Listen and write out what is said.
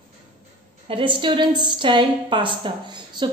Restaurant style pasta. So